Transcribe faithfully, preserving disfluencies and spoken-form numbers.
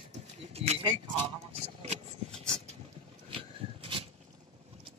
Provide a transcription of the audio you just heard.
यही खाना।